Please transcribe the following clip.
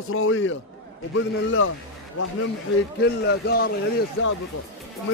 نصراوية، وبإذن الله راح نمحي كل آثار الهلالية السابقة.